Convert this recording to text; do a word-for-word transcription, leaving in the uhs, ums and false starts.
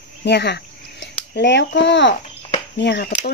เนี่ยค่ะ แล้วก็ เนี่ยค่ะต้น